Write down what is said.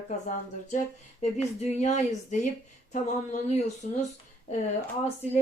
Kazandıracak ve biz dünyayız deyip tamamlanıyorsunuz. Asile.